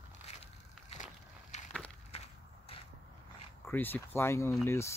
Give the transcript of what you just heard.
Crazy flying on this